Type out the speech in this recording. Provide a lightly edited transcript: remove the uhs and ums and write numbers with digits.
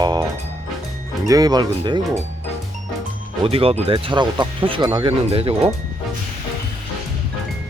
굉장히 밝은데 이거 어디 가도 내 차라고 딱 표시가 나겠는데 저거.